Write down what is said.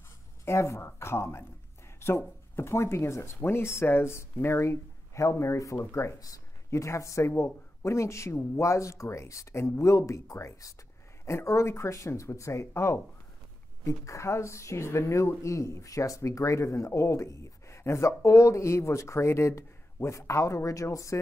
Ever common. So the point being is this. When he says, Mary, Hail Mary, full of grace, you'd have to say, well, what do you mean she was graced and will be graced? And early Christians would say, oh, because she's the new Eve, she has to be greater than the old Eve. And if the old Eve was created without original sin,